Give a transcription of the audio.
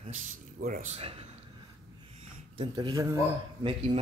Let's see, what else? Dun, dun, dun, dun. Mickey.